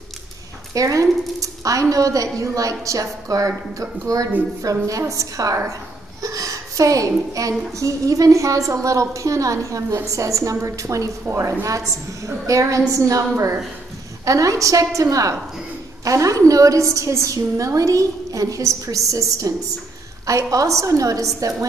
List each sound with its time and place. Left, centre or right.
0.7 s a woman's voice: right